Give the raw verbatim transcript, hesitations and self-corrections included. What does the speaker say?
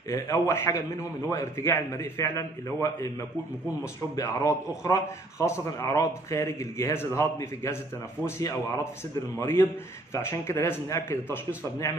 أول حاجة منهم ان هو ارتجاع المريء فعلا، اللي هو يكون مصحوب بأعراض أخرى، خاصة أعراض خارج الجهاز الهضمي في الجهاز التنفسي أو أعراض في صدر المريض، فعشان كده لازم ناكد التشخيص فبنعمل.